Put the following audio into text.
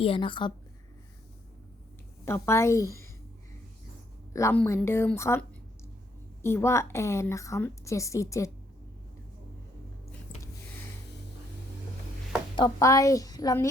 ยนะครับ ต่อไป ลำเหมือนเดิมครับ อีว่าแอร์นะครับ747 ต่อไปลำนี้